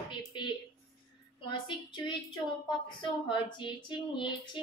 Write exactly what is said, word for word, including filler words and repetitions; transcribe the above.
P P. 我识追中国松何子清义。